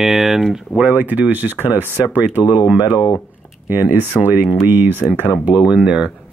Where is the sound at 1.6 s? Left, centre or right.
Right.